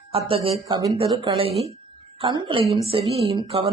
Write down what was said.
அத்தகு கவின்தரு கலை கண்களையும் செவியையும்.